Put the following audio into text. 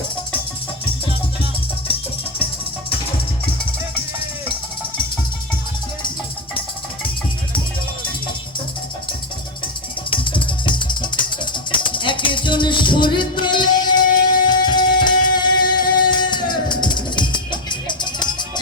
একজন সুর তোলে।